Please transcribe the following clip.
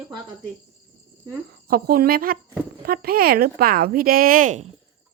ขวาก่อนสิ ขอบคุณแม่พัดแพร่หรือเปล่าพี่เด